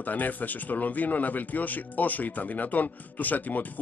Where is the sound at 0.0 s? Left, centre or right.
Left.